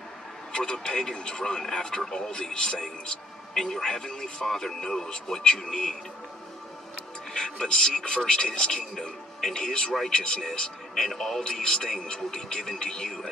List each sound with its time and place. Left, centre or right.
0.5 s a man's voice: left
7.6 s speech: left
11.1 s a man's voice: centre
11.4 s speech: left